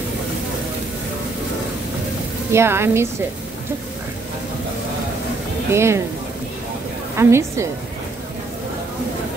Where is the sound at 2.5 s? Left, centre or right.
Centre.